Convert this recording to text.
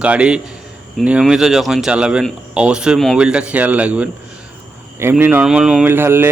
গাড়ি নিয়মিত যখন চালাবেন অবশ্যই মোবিলটা খেয়াল রাখবেন। এমনি নর্মাল মোবিল ঢাললে।